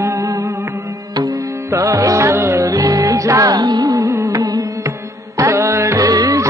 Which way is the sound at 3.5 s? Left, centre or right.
Right.